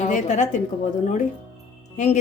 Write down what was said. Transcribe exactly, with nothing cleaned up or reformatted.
ಇದೇ ಥರ ತಿನ್ಕೋಬೋದು ನೋಡಿ ಹೆಂಗೆ.